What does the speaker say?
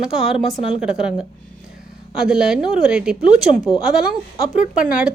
6 மாதம்னாலும் கிடக்குறாங்க. அதில் இன்னொரு வெரைட்டி ப்ளூ சம்போ, அதெல்லாம் அப்ரூட் பண்ண அடுத்த.